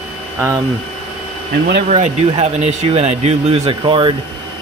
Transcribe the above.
And whenever I do have an issue and I do lose a card,